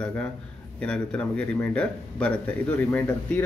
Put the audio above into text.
ಏನಾಗುತ್ತೆ, ನಮಗೆ ರಿಮೈಂಡರ್ ಬರುತ್ತೆ. ಇದು ರಿಮೈಂಡರ್ ತೀರ.